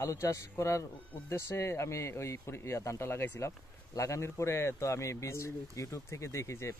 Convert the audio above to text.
আলু চাষ করার উদ্দেশ্যে আমি ওই ধানটা লাগাইছিলাম। লাগানোর পরে তো আমি বীজ ইউটিউব থেকে দেখি যে।